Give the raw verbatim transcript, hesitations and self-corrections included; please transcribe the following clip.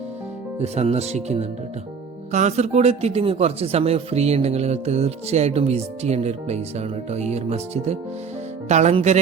ഇത് സന്ദർശിക്കുന്നുണ്ട് കേട്ടോ. കാസർഗോഡ് എത്തിയിട്ട് കുറച്ച് സമയം ഫ്രീ ഉണ്ടെങ്കിൽ നിങ്ങൾ തീർച്ചയായിട്ടും വിസിറ്റ് ചെയ്യേണ്ട ഒരു പ്ലേസ് ആണ് കേട്ടോ ഈ ഒരു മസ്ജിദ്. തളങ്കര.